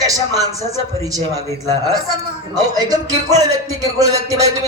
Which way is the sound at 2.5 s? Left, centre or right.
Centre.